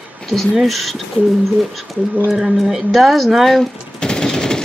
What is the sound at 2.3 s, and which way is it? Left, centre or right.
A woman's voice, centre.